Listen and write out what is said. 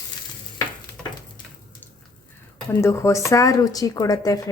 ಒಂದು ಹೊಸ ರುಚಿ ಕೊಡುತ್ತೆ.